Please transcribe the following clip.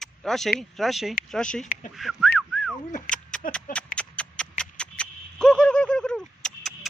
Rashi, Rashi, Rashi.